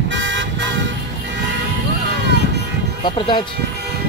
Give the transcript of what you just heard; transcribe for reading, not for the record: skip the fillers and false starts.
Está apertado.